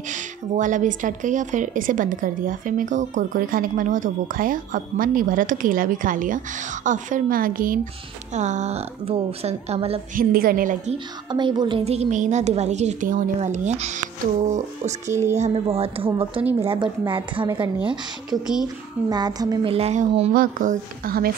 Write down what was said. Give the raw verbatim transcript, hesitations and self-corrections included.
वो वाला भी स्टार्ट कर दिया, फिर इसे बंद कर दिया। फिर मेरे को कुरकुरे खाने का मन हुआ तो वो खाया, और मन नहीं भरा तो केला भी खा लिया। और फिर मैं अगेन वो सन, मतलब हिंदी करने लगी। और मैं ये बोल रही थी कि मेरी ना दिवाली की छुट्टियाँ होने वाली हैं, तो उसके लिए हमें बहुत होमवर्क तो नहीं मिला है, बट मैथ हमें करनी है, क्योंकि मैथ हमें मिला है होमवर्क हमें।